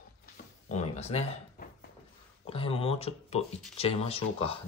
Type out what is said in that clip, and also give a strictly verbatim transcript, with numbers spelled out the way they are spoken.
思いますね。この辺もうちょっといっちゃいましょうか。